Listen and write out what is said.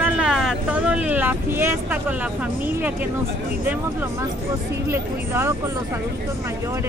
Toda la fiesta con la familia, que nos cuidemos lo más posible, cuidado con los adultos mayores.